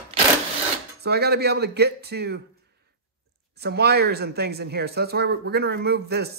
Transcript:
So I got to be able to get to some wires and things in here. So that's why we're going to remove this.